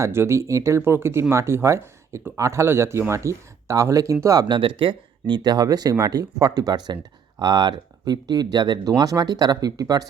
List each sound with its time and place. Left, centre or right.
0.0 s speech: right
4.4 s speech: right